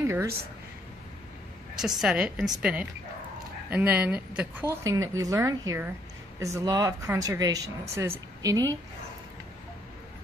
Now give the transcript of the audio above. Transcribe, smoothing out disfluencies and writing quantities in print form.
Fingers to set it and spin it. And then the cool thing that we learn here is the law of conservation. It says any